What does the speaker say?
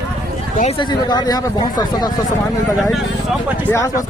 Guys एक चीज बता दें, यहाँ पे बहुत सस्ता सस्ता सामान मिलता है गाइस। ये आसपास।